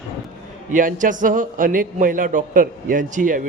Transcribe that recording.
यांच्यासह अनेक महिला डॉक्टर यांची यावेळी.